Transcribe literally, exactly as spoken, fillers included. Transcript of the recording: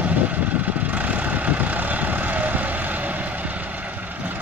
(no speech)